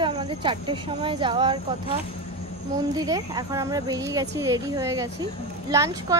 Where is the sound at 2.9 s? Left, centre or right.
Centre.